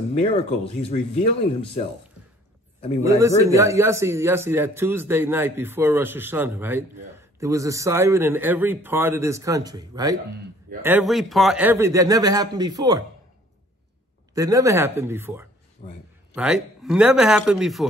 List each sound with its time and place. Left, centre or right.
0.8 s speech: centre
3.0 s speech: centre
14.3 s a man's voice: centre